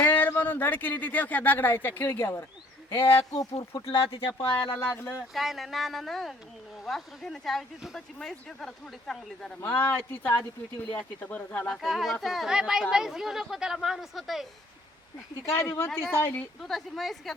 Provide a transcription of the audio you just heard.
हेर म्हणून धडकेली ती तेवढ्या दगडाच्या खिळग्यावर. हे कोपूर फुटला, तिच्या पायाला लागलं. काय नाही नाना ना, वासरू घेण्याच्या ऐवजी दुधाची म्हैस घे जरा थोडी चांगली जरा. माय तिचा आधी पिटवली असती तर बरं झालं असतं. ही वासरू काय तर? नाही बाई, तरी नसतं आलं. म्हैस घेऊ नको, त्याला माणूस होतय. ती काय बी म्हणती सायली. दुधाची म्हैस घ्या.